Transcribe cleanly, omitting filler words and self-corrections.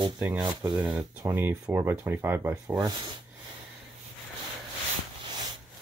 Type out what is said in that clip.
Thing out, put it in a 24 by 25 by 4.